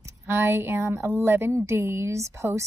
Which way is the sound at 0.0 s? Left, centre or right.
Right.